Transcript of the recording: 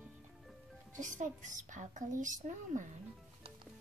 Just like sparkly snowman.